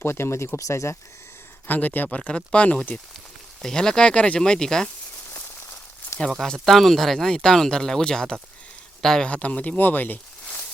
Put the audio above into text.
पोत्यामध्ये खुपसायचा, हंगत या प्रकारात पानं होते. तर ह्याला काय करायचं माहिती का? ह्या बघा, असं ताणून धरायचं. हे ताणून धरला उजव्या हातात, डाव्या हातामध्ये मोबाईल आहे.